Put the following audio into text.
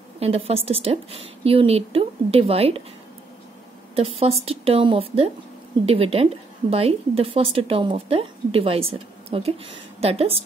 In the first step, you need to divide the first term of the dividend by the first term of the divisor. Okay, that is